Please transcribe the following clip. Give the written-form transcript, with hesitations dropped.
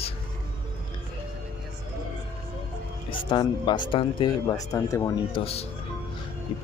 Están bastante, bastante bonitos. Y